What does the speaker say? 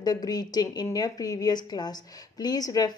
The greeting in your previous class. Please refer.